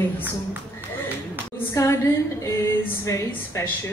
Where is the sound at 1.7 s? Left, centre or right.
Left.